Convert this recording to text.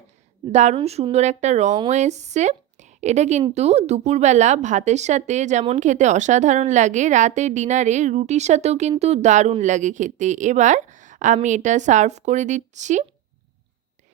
দারুণ সুন্দর একটা রঙও এসছে। এটা কিন্তু দুপুরবেলা ভাতের সাথে যেমন খেতে অসাধারণ লাগে, রাতে ডিনারে রুটির সাথেও কিন্তু দারুণ লাগে খেতে। এবার আমি এটা সার্ভ করে দিচ্ছি।